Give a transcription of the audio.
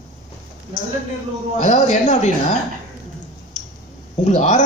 நல்ல நீர்ல உருவான. அதாவது என்ன அப்படின்னா, உங்களுக்கு ஆறாம்.